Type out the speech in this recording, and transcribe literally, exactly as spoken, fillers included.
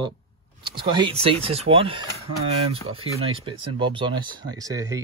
It's got heated seats, this one. Um, it's got a few nice bits and bobs on it. Like you say, heat.